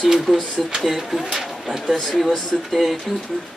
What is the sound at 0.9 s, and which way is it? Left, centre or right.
Speech, centre.